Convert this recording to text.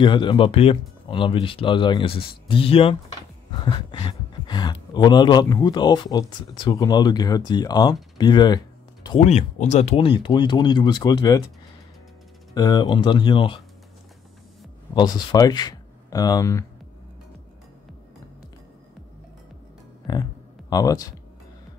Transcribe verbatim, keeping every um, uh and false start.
Gehört Mbappé. Und dann würde ich klar sagen, es ist die hier. Ronaldo hat einen Hut auf und zu Ronaldo gehört die A. B wäre Toni, unser Toni. Toni, Toni, du bist Gold wert. Äh, und dann hier noch, was ist falsch? Ähm, hä? Havertz?